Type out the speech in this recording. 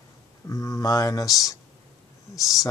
minus